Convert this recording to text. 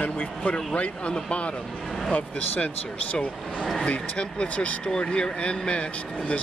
And we've put it right on the bottom of the sensor. So the templates are stored here and matched, and there's